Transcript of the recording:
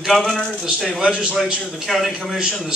Governor, the state legislature, the county commission, the